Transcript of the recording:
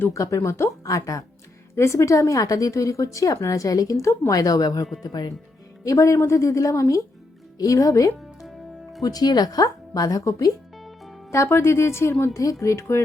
2 কাপের মতো আটা। রেসিপিটা আমি আটা দিয়ে তৈরি করছি, আপনারা চাইলে কিন্তু ময়দাও ব্যবহার করতে পারেন। এবার এর মধ্যে দিয়ে দিলাম আমি এইভাবে কুচিয়ে রাখা বাঁধাকপি। তারপর দিয়ে দিয়েছি এর মধ্যে গ্রেট করে